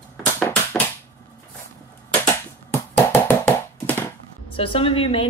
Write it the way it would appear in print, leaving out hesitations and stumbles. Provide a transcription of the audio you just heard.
So some of you may